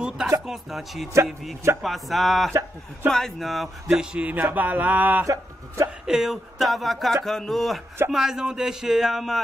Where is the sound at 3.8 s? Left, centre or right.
Centre.